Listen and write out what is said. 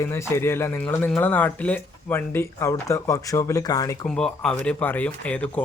ശരിയല്ല. നിങ്ങൾ നിങ്ങളെ നാട്ടിലെ വണ്ടി അവിടുത്തെ വർക്ക്ഷോപ്പിൽ കാണിക്കുമ്പോൾ അവർ പറയും ഏത്.